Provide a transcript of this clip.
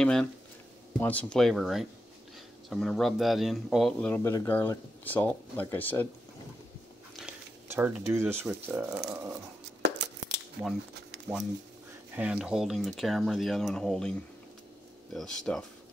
Hey man, want some flavor, right? So I'm going to rub that in. Oh, a little bit of garlic salt, like I said. It's hard to do this with one hand holding the camera, the other one holding the stuff.